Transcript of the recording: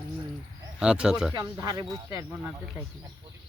আচ্ছা আচ্ছা। বসছি, আমি ধারে বসতে পারবো না তো তাই।